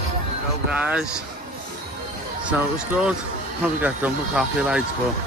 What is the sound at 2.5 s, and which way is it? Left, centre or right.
Speech, centre.